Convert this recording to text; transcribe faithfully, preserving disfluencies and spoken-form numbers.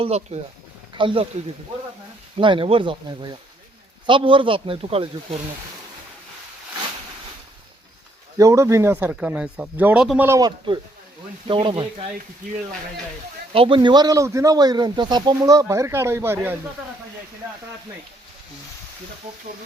जातोय, खाली जातोय तिकडे. नाही नाही, वर जात नाही भैया, साप वर जात नाही, तू काळजी करू नको. एवढं भिण्यासारखा नाही साप, जेवढा तुम्हाला वाटतोय तेवढा बाहेर. काय किती वेळ लागायचा आहे? अहो पण निवारायला होती ना वैरण, त्या सापामुळं बाहेर काढाई बारी आली. आता आत नाही. तिला कोप.